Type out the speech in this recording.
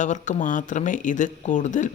അവർക്ക് മാത്രമേ ഇത് കൂടുതൽ.